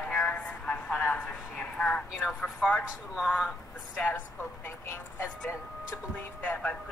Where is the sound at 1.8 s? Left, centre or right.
Centre.